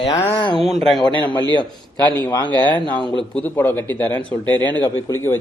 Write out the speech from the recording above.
ஏன் ஊன்றாங்க. உடனே நம்ம மல்லியோ, அக்கா நீங்கள் வாங்க, நான் உங்களுக்கு புது புடவை கட்டி தரேன்னு சொல்லிட்டு ரேணுகா போய் குளிக்க.